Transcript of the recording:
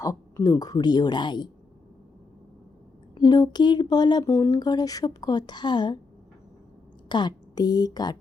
স্বপ্ন ঘুড়ি ওড়াই। লোকের বলা মন গড়া সব কথা কাটতে কাটতে।